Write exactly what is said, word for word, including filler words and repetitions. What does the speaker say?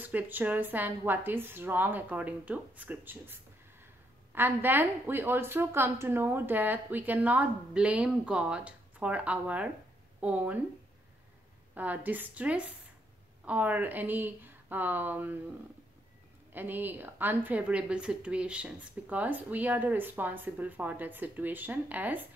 Scriptures and what is wrong according to scriptures. And then we also come to know that we cannot blame God for our own uh, distress or any um, any unfavorable situations, because we are the responsible for that situation as.